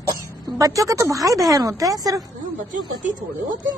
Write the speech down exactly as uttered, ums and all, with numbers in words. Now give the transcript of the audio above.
बच्चों के तो भाई बहन होते हैं सिर्फ। हाँ, बच्चों पति थोड़े होते हैं।